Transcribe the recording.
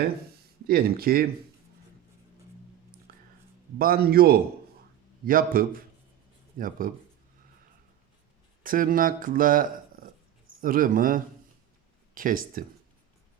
Diyelim ki banyo yapıp tırnaklarımı kestim.